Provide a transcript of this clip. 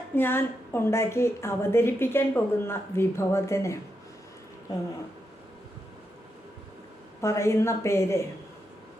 ഞാൻ ഉണ്ടാക്കി അവതരിപ്പിക്കാൻ പോകുന്ന വിഭവത്തിന് പറയുന്ന പേര്.